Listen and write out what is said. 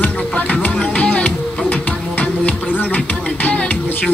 Pa' que lo.